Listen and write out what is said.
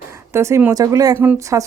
তো সেই মোচাগুলো এখন।